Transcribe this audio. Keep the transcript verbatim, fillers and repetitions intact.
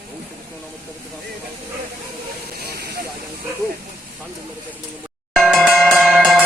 ওম শ্রীকৃষ্ণ নমস্কার।